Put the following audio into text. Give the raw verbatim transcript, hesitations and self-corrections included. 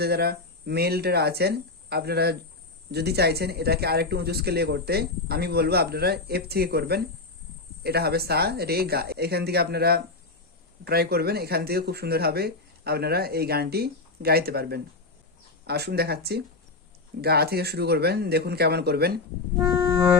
যারা মেলরা আছেন, আপনারা যদি চাইছেন এটাকে আরেকটু উঁচু স্কেলে করতে, আমি বলবো আপনারা এফ থেকে করবেন। এটা হবে সা রে গা। এখান থেকে আপনারা ট্রাই করবেন, এখান থেকে খুব সুন্দরভাবে আপনারা এই গানটি গাইতে পারবেন। আসুন দেখাচ্ছি। গা থেকে শুরু করবেন, দেখুন কেমন করবেন।